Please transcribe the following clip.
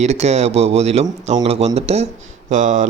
இருக்க போதிலும் அவங்களுக்கு வந்துட்டு.